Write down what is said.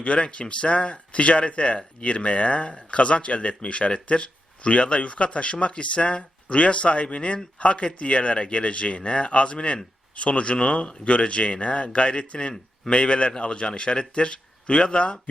Gören kimse ticarete girmeye, kazanç elde etme işarettir. Rüyada yufka taşımak ise rüya sahibinin hak ettiği yerlere geleceğine, azminin sonucunu göreceğine, gayretinin meyvelerini alacağını işarettir. Rüyada